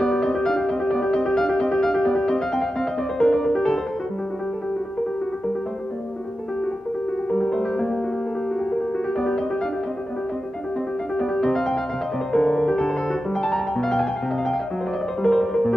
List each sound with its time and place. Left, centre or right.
0.0 s music: centre
7.2 s piano: centre
11.1 s music: centre
12.3 s piano: centre
15.2 s music: centre